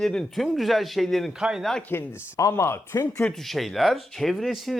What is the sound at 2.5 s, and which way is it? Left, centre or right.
Speech, left.